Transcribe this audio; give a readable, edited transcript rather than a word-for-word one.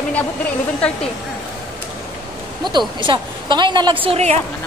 Niabot diri 11:30. Mo to, isa. Pangay na luxury ah.